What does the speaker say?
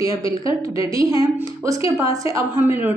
बेलकर ready हैं। उसके बाद से अब हम इन